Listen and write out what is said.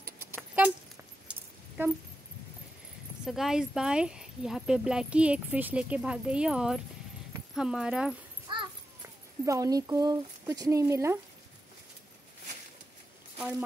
Come come. So guys bye. यहाँ पे Blackie एक फिश लेके भाग गई है और हमारा ब्राउनी को कुछ नहीं मिला। और।